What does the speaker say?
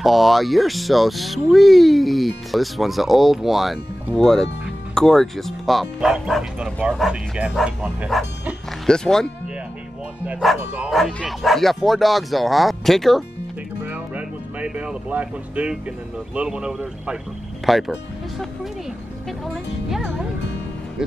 Aw, you're so sweet. This one's the old one. What a gorgeous pup. Black one, he's gonna bark, so you have to keep on petting. This one? Yeah, he wants that. He wants all the attention. You got four dogs though, huh? Tinker? Tinkerbell, red one's Maybelle, the black one's Duke, and then the little one over there is Piper. Piper. It's so pretty. It's orange. Yeah, right.